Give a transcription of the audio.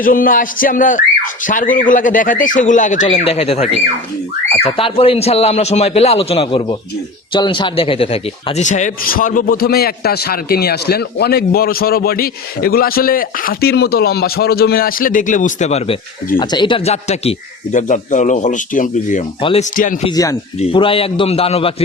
জন্য আসছি আমরা ষাঁড় গরুগুলাকে দেখাতে, সেগুলো আগে চলেন দেখাইতে থাকি। আচ্ছা, তারপরে ইনশাল্লাহ আমরা সময় পেলে আলোচনা করব। চলেন ষাঁড় দেখাইতে থাকি। হাজী সাহেব সর্বপ্রথমেই একটা ষাঁড়কে নিয়ে আসলেন, অনেক বড় সড়ো বডি, এগুলো আসলে হাতির মতো লম্বা, সরজমিনে আসলে দেখলে বুঝতে পারবে। আচ্ছা, এটার জাতটা কি? এটার জাতটা হলো হলস্টেইন ফ্রিজিয়ান। হলস্টেইন ফ্রিজিয়ান, পুরাই একদম দানব।